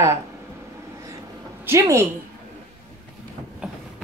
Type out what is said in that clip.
Jimmy.